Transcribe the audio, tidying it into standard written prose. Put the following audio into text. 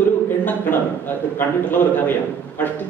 ഒരു എണ്ണക്കിണർ, അത് കണ്ടിട്ടുള്ളവർക്കറിയാം, കഷ്ടി.